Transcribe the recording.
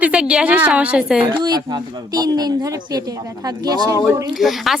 গ্যাসের সমস্যা হয়েছে। 2-3 দিন ধরে পেটের ব্যথা, গ্যাসের বড়ি।